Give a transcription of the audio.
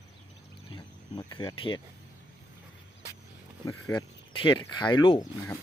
นะครับมะเขือเทศ มะเขือเทศขายลูกนะครับ